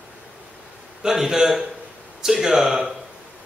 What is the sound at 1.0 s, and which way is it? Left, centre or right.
Speech, centre.